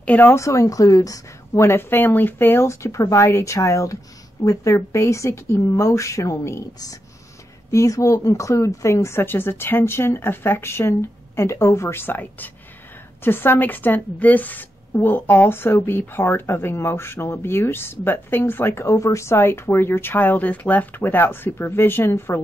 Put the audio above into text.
It also includes when a family fails to provide a child with their basic emotional needs. These will include things such as attention, affection, and oversight. To some extent, this will also be part of emotional abuse, but things like oversight, where your child is left without supervision for